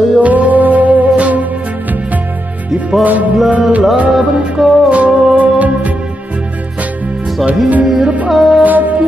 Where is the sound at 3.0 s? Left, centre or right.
Right.